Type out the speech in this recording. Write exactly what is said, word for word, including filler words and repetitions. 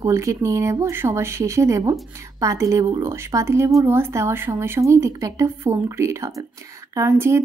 Colgate নিয়ে নেব, সবার শেষে দেব পাতিলেবুর রস। পাতিলেবুর রস দেওয়ার সঙ্গে সঙ্গেই দেখবে একটা ফোম ক্রিয়েট হবে, কারণ যে।